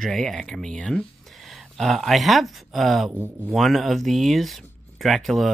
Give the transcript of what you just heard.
J. Achemian. I have one of these Dracula